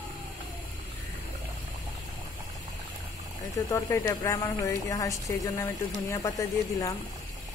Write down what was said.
এই তো তরকারিটা প্রায় আমার হয়ে গিয়ে আসছে, এই জন্য আমি একটু ধনিয়া পাতা দিয়ে দিলাম।